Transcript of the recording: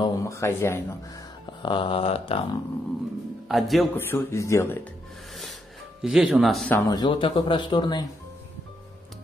Новому хозяину. Там отделку всю сделает. Здесь у нас санузел такой просторный.